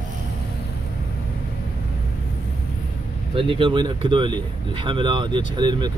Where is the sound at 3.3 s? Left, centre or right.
Right.